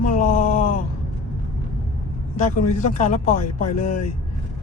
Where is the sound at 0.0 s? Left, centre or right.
Left.